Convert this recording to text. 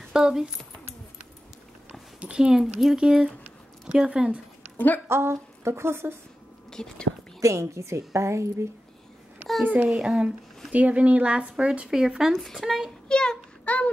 Bobby, can you give your friends all the closest? Give it to them. Thank you, sweet baby. You say, do you have any last words for your friends tonight? Yeah.